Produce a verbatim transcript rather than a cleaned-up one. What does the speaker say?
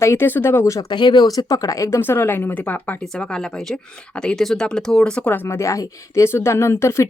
आता इथे सुद्धा बघू शकता, हे व्यवस्थित पकडा, एकदम सरळ लाईनीमध्ये पा पाठीचा भाग आला पाहिजे. आता इथे सुद्धा आपलं थोडंसं क्रॉसमध्ये आहे, ते सुद्धा नंतर फिट.